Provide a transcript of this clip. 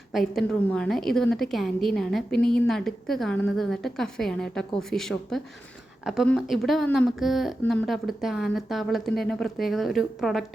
Python റൂമുമാണ്. ഇത് വന്നിട്ട് ക്യാൻറ്റീനാണ്. പിന്നെ ഈ നടുക്ക് കാണുന്നത് വന്നിട്ട് കഫേയാണ് കേട്ടോ, കോഫി ഷോപ്പ്. അപ്പം ഇവിടെ വന്ന് നമുക്ക് നമ്മുടെ അവിടുത്തെ ആനത്താവളത്തിന്റെ തന്നെ പ്രത്യേകത ഒരു പ്രോഡക്റ്റ്.